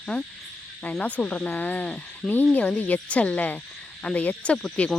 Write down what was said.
நான் என்ன சொல்கிறேன்னா, நீங்கள் வந்து எச்சல்ல, அந்த எச்ச புத்தியை.